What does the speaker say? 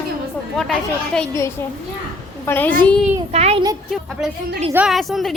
Photoshoot થઈ ગયું છે, પણ હજી કાંઈ નથી થયું. આપણે સુંદડી જો, આ સુંદડી.